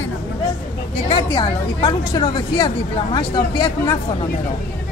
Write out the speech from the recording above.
Και κάτι άλλο. Υπάρχουν ξενοδοχεία δίπλα μας τα οποία έχουν άφθονο νερό.